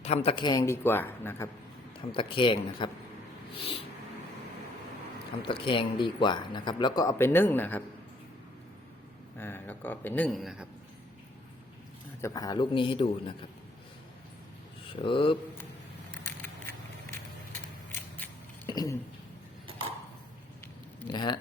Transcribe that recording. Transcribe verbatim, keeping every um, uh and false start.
ทำตะแคงดีกว่านะครับทำตะแคงนะครับ ทำตะแคงดีกว่านะครับ แล้วก็เอาไปนึ่งนะครับ อ่าแล้วก็ไปนึ่งนะครับ จะผ่าลูกนี้ให้ดูนะครับ ชึบ นะฮะ